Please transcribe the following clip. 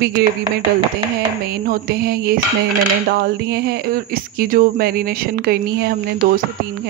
भी ग्रेवी में डलते हैं, मेन होते हैं, ये इसमें मैंने डाल दिए हैं। और इसकी जो मैरिनेशन करनी है हमने 2 से 3 घंटे।